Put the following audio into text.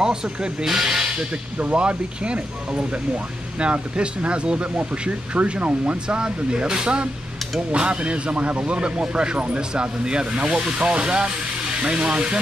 Also could be that the rod be canted a little bit more. Now, if the piston has a little bit more protrusion on one side than the other side, what will happen is I'm gonna have a little bit more pressure on this side than the other. Now, what would cause that? Mainline.